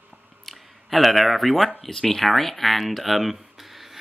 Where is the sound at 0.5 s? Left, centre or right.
Centre.